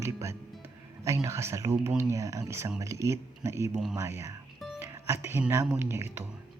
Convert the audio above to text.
Lipad ay nakasalubong niya ang isang maliit na ibong maya at hinamon niya ito.